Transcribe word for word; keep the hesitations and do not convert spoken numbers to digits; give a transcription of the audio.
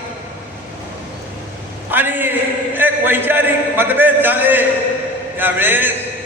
आणि एक वैचारिक मतभेद झाले. त्यावेळेस.